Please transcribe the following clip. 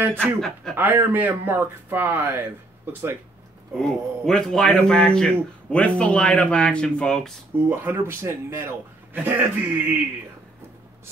2, Iron Man Mark 5. Looks like. Ooh, with light up action. With the light up action, folks. Ooh, 100% metal. Heavy.